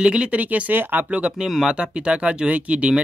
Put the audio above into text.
legally तरीके से आप लोग अपने माता पिता का जो है कि डीमैट